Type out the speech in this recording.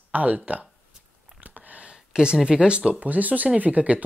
alta. ¿Qué significa esto? Pues esto significa que